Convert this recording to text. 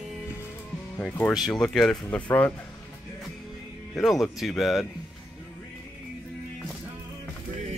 And of course, you look at it from the front, it don't look too bad.